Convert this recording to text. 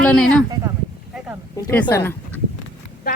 नाही ना केसांना.